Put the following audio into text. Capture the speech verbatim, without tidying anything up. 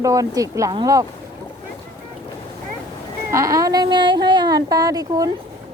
โดนจิกหลังหรอก อ้าวนั่นไงให้อาหารปลาดิคุณ